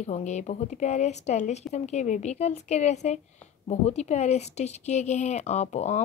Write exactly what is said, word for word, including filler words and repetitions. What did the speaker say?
होंगे। बहुत ही प्यारे स्टाइलिश किस्म के बेबी गर्ल्स के ड्रेस हैं, बहुत ही प्यारे स्टिच किए गए हैं। आप आम।